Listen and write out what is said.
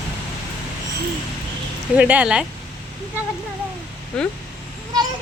कुठे आलाय? हं?